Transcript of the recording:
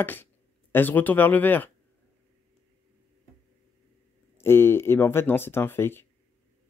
Elle se retourne vers le vert. Et ben en fait, non, c'est un fake.